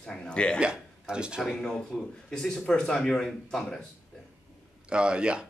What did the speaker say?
Hanging out. Yeah. Yeah. Having no clue. Is this the first time you're in Tampere then? Yeah.